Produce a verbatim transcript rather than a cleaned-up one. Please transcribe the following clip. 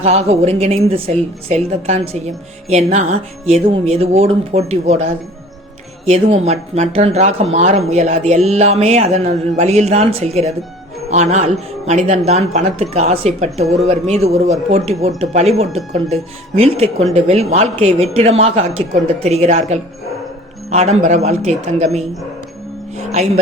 ஒருங்கிணைந்து செல் செல்லத்தான் செய்யும். ஏன்னா எதுவும் எதுவோடும் போட்டி போடாது, எதுவும் மற்றொன்றாக மாற முயலாது, எல்லாமே அதன் வழியில்தான் செல்கிறது. ஆனால் மனிதன்தான் பணத்துக்கு ஆசைப்பட்டு ஒருவர் மீது ஒருவர் போட்டி போட்டு பழி போட்டுக்கொண்டு வீழ்த்தி கொண்டு வெல் வாழ்க்கையை வெற்றிடமாக ஆக்கி கொண்டு திரிகிறார்கள். ஆடம்பர வாழ்க்கை தங்கமே. ஐம்பது.